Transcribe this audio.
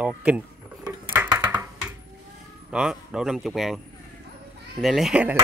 To kinh. Đó, đổ 50.000. Lé lé.